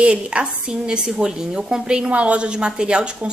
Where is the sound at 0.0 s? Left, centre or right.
Centre.